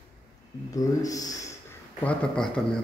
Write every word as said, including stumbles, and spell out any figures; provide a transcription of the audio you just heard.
Dois, quatro apartamentos.